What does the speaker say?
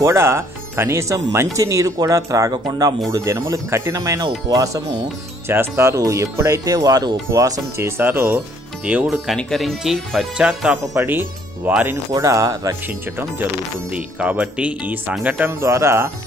కూడా కనీసం మంచి నీరు కూడా త్రాగకుండా 3 దినములు కఠినమైన ఉపవాసము చేస్తారు. ఎప్పుడైతే వారు ఉపవాసం చేశారో దేవుడు కనికరించి పశ్చాత్తాపపడి వారిని కూడా రక్షించటం జరుగుతుంది. కాబట్టి ఈ సంఘటన ద్వారా